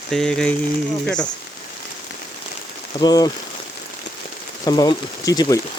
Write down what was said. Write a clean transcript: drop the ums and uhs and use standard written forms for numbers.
കേട്ടോ. അപ്പോൾ സംഭവം ചീറ്റിപ്പോയി.